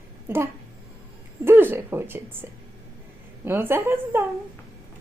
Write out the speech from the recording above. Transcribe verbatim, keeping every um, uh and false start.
Да, дуже хочеться. Ну, зараз дам.